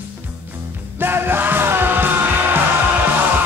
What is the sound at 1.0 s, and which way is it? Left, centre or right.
Music, right.